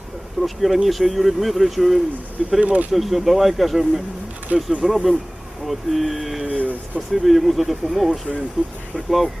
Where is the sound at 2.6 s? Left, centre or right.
Right.